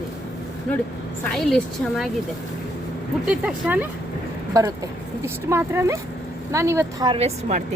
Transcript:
ನೋಡಿ, ಸಾಯಿಲ್ ಎಷ್ಟು ಚೆನ್ನಾಗಿದೆ, ಮುಟ್ಟಿದ ತಕ್ಷಣ ಬರುತ್ತೆ. ಇದಿಷ್ಟು ಮಾತ್ರನೇ ನಾನು ಇವತ್ತು ಹಾರ್ವೆಸ್ಟ್ ಮಾಡ್ತೀನಿ.